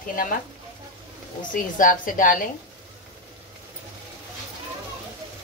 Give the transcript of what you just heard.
नमक उसी हिसाब से डालें।